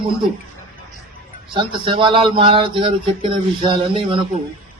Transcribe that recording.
ముందు సంత్ సేవాలాల్ మహారాజ్ గారు చెప్పిన విషయాలన్నీ మనకు.